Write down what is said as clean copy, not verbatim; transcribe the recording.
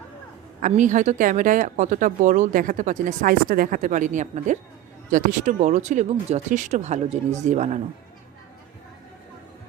আমি হয়তো ক্যামেরায় কতটা বড় দেখাতে পারছি না, সাইজটা দেখাতে পারিনি আপনাদের। যথেষ্ট বড় ছিল এবং যথেষ্ট ভালো জিনিস দিয়ে বানানো।